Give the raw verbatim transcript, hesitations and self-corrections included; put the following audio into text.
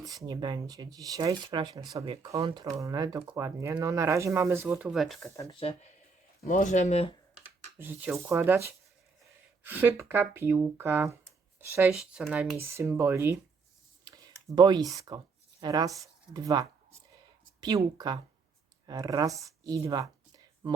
Nic nie będzie dzisiaj. Sprawdźmy sobie kontrolne dokładnie. No na razie mamy złotóweczkę, także możemy życie układać. Szybka piłka. Sześć co najmniej symboli. Boisko. Raz, dwa. Piłka. Raz i dwa.